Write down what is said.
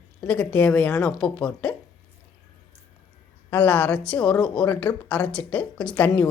இதுக்கு தேவையான உப்பு போட்டு நல்லா அரைச்சி ஒரு ட்ரிப் அரைச்சிட்டு கொஞ்சம் தண்ணி.